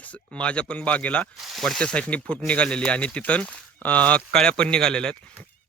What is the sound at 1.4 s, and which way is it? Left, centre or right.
Speech, centre.